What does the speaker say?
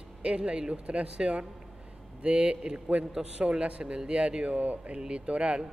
Es la ilustración del cuento Solas en el diario El Litoral.